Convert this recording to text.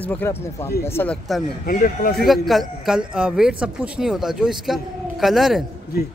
बकरा अपने फार्म का ऐसा लगता है मेरे, 100 प्लस। क्योंकि कल वेट सब कुछ नहीं होता, जो इसका कलर है। जी।